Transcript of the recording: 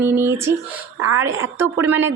নিয়ে নিয়েছি। আর এত পরিমাণে।